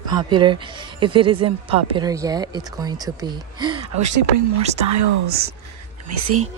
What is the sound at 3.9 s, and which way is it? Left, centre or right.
Speech, right.